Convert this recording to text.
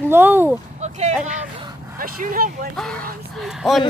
Low. Okay, I shouldn't have went here, honestly. Oh.